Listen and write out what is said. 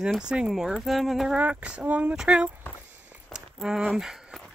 I'm seeing more of them on the rocks along the trail.